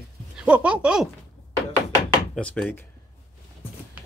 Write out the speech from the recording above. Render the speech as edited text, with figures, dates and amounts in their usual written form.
Whoa, whoa, whoa! That's fake.